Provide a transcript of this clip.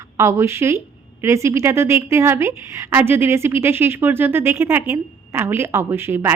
অবশ্যই রেসিপিটা তো দেখতে হবে, আর যদি রেসিপিটা শেষ পর্যন্ত দেখে থাকেন তাহলে অবশ্যই।